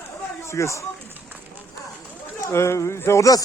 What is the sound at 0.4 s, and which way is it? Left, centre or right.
Speech, left.